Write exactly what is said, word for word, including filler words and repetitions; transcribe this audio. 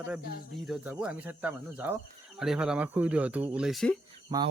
বিধত যাব, আমি চাৰিটা মানুহ যাওঁ। আৰু এইফালে আমাৰ খুৰীদেউহঁতো ওলাইছে মা।